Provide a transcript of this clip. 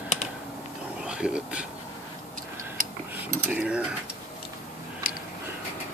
We'll hit it with some air.